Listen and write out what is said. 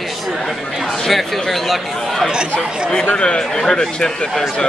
I feel very lucky. So we heard a tip that there's a